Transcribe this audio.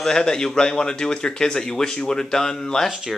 Ahead that you really want to do with your kids that you wish you would have done last year?